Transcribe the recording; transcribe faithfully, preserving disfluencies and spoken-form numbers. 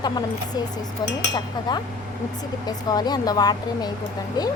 మనం మిక్సీ వేసేసుకొని చక్కగా మిక్సీ తిప్పేసుకోవాలి. అందులో వాటర్ ఏమి వేయకూడదండి.